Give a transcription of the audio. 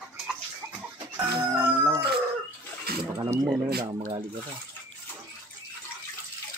Manlawan. Pakanan mo, na magalit ka pa.